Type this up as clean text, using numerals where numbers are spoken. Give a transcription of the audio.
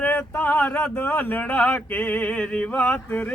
રે તારા દલડા કેરી વાત.